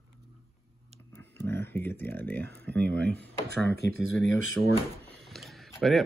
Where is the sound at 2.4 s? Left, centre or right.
Right.